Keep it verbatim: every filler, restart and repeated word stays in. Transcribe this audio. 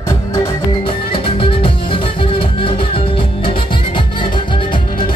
(no speech)